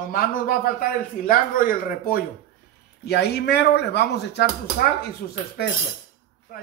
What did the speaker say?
Nomás nos va a faltar el cilantro y el repollo. Y ahí mero le vamos a echar su sal y sus especias.